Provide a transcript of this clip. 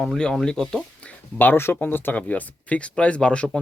Only কত? 1250 টাকা viewers, fixed price 1250।